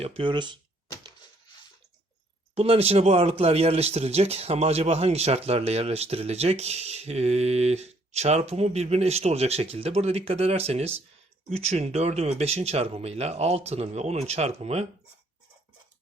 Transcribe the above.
Yapıyoruz. Bunların içine bu ağırlıklar yerleştirilecek ama acaba hangi şartlarla yerleştirilecek? Çarpımı birbirine eşit olacak şekilde. Burada dikkat ederseniz 3'ün, 4'ün ve 5'in çarpımıyla 6'nın ve 10'un çarpımı.